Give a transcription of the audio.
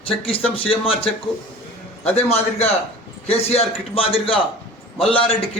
Check ఇస్తాం, CMR చెక్కు. అదే మాదిరిగా కేసీఆర్ కిట్ మాదిరిగా మల్లారెడ్డి కిట్.